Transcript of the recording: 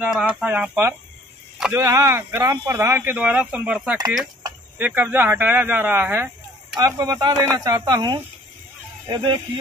जा रहा था यहाँ पर, जो यहाँ ग्राम प्रधान के द्वारा सोनबरसा के एक कब्जा हटाया जा रहा है। आपको बता देना चाहता हूँ, ये देखिए।